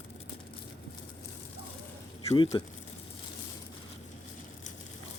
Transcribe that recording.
Чуєте?